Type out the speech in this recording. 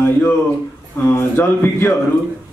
यो जलविज्ञहरू।